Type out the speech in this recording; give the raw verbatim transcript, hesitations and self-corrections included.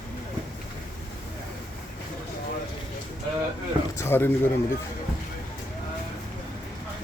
Tarihini göremedik.